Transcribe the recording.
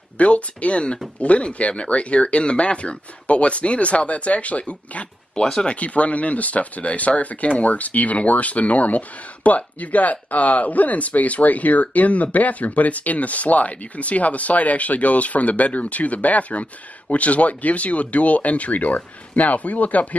built-in linen cabinet right here in the bathroom. But what's neat is how that's actually, ooh, God bless it, I keep running into stuff today. Sorry if the camera works even worse than normal. But you've got linen space right here in the bathroom, but it's in the slide. You can see how the slide actually goes from the bedroom to the bathroom, which is what gives you a dual entry door. Now, if we look up here,